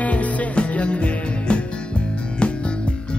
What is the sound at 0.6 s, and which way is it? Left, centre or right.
Music, left.